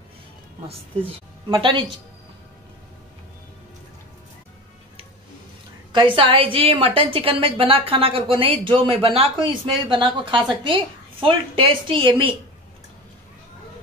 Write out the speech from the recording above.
मस्त जी मटन ही कैसा है जी। मटन चिकन में बना खाना कर को नहीं, जो मैं बना को इसमें भी बना को खा सकती, full tasty yummy.